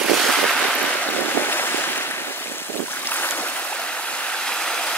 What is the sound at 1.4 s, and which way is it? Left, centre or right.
Stream, left.